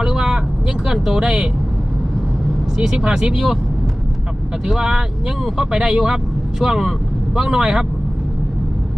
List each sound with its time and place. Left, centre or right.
0.0 s vehicle: centre
2.7 s speech: centre
4.6 s speech: centre